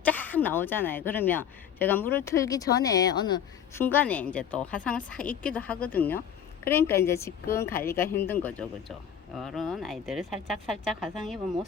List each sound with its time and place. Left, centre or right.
0.0 s a woman's voice: centre